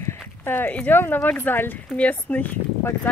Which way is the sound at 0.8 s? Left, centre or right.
Left.